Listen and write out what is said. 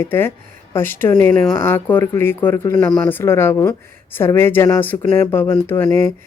అయితే ఫస్ట్ నేను ఆ కోరికలు ఈ కోరికలు నా మనసులో రావు. సర్వే జనా సుఖినో భవంతు అని.